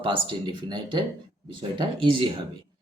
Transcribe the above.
Past ইনডিফিনাইটের বিষয়টা easy হবে।